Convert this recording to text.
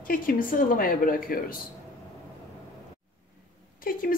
Kekimizi ılımaya bırakıyoruz. Kekimiz